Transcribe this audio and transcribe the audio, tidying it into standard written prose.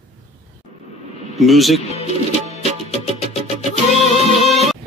Music.